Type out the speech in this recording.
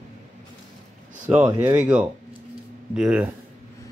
So here we go. The